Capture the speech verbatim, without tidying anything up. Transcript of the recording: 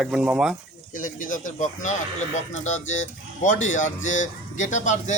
রাখবেন মামা। ফ্লেকভি জাতের বকনা। আসলে বকনাটা যে বডি আর যে গেটআপ আর যে।